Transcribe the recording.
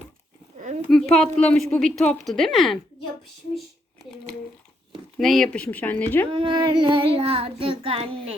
Patlamış, bu bir toptu değil mi? Yapışmış birbirine. Ne yapışmış anneciğim? Anne.